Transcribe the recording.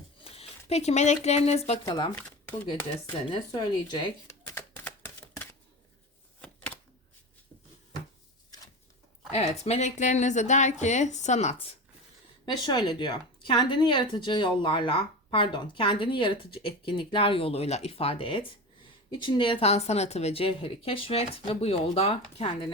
Peki melekleriniz bakalım bu gece size ne söyleyecek? Evet, melekleriniz de der ki sanat. Ve şöyle diyor. Kendini yaratıcı yollarla, pardon, kendini yaratıcı etkinlikler yoluyla ifade et. İçinde yatan sanatı ve cevheri keşfet ve bu yolda kendine